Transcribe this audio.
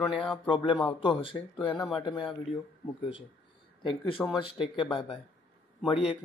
આ પ્રોબ્લેમ આવતો હશે, તો એના માટે મેં આ વિડીયો મૂક્યો છે. Thank you so much, take care, bye bye. મળીએ એક.